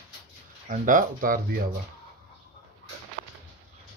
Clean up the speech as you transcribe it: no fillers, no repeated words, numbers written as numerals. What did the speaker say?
अंडा उतार दिया हुआ।